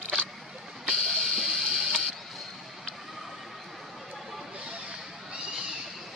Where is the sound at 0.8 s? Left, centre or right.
Centre.